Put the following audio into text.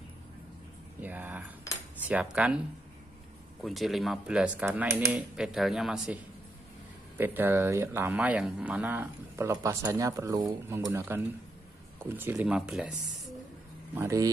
Ya, siapkan kunci 15 karena ini pedalnya masih pedal lama yang mana pelepasannya perlu menggunakan kunci 15. Mari.